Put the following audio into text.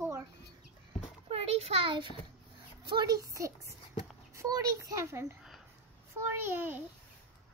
4, 45, 46, 47, 48.